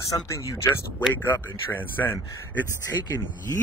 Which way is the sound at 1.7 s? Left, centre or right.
Left.